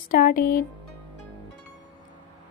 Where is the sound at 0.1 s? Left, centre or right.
Left.